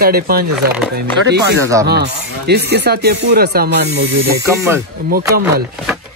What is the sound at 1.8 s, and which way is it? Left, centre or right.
Speech, right.